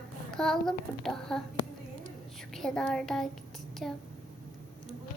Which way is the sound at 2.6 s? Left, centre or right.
Centre.